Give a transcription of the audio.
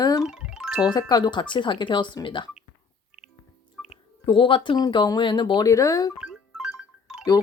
저 색깔도 같이 사게 되었습니다. 요거 같은 경우에는 머리를.